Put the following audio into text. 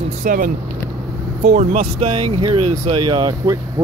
2007 Ford Mustang. Here is a quick